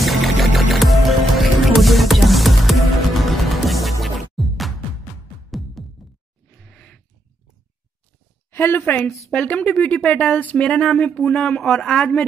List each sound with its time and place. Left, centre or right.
0.0 s music: centre
5.8 s music: centre
6.6 s a sound: centre
8.5 s a sound: left
8.8 s speech: left
9.3 s speech: centre
11.6 s a man's voice: centre